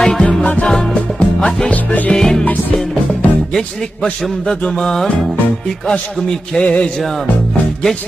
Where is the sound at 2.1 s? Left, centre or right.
Centre.